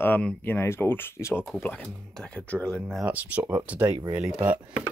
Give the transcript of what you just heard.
You know, he's got a cool Black & Decker drill in there. That's sort of up to date, really. But